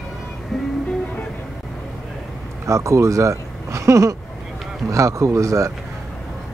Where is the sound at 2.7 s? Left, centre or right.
Right.